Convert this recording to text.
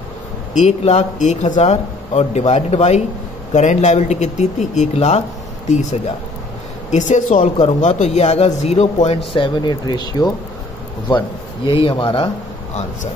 1,01,000 और divided by current liability कितनी थी 1,30,000। इसे सॉल्व करूंगा तो ये आएगा 0.78 रेशियो 1। यही हमारा आंसर।